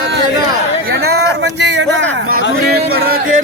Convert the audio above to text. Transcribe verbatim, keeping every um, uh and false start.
येणार म्हणजे येणार. माधुरी परत.